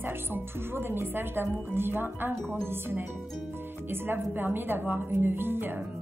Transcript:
Sont toujours des messages d'amour divin inconditionnel. Et cela vous permet d'avoir une vie